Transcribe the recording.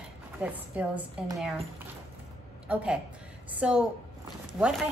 That spills in there. Okay, so what I